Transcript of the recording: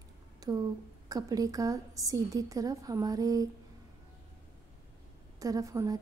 तो कपड़े का सीधी तरफ हमारे तरफ होना।